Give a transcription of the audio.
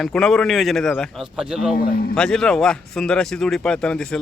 आणि कुणाबरोबर नियोजन आहे दादा? आज फाजीलराव आहे. फाजीलराव, वा, सुंदर अशी जोडी पळताना दिसेल.